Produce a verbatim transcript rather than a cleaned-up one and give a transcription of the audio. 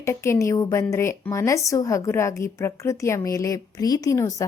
ಬೆಟ್ಟಕ್ಕೆ ನೀವು ಬಂದರೆ ಮನಸ್ಸು ಹಗುರಾಗಿ ಪ್ರಕೃತಿಯ ಮೇಲೆ ಪ್ರೀತಿನೂ ಸಹ.